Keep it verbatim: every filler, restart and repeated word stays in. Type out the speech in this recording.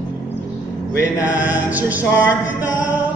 When answers aren't enough.